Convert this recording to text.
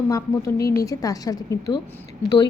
মাপ মতো নিয়ে নিয়েছি, তার সাথে কিন্তু দই।